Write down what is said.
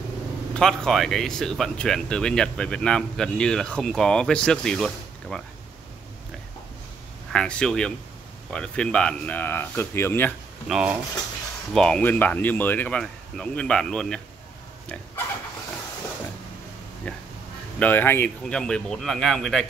Thoát khỏi cái sự vận chuyển từ bên Nhật về Việt Nam, gần như là không có vết xước gì luôn các bạn. Đấy. Hàng siêu hiếm, gọi là phiên bản cực hiếm nhá. Nó vỏ nguyên bản như mới đấy các bác này, nó nguyên bản luôn nhá. Đấy. Đấy. Đời 2014 là ngang với Daikin.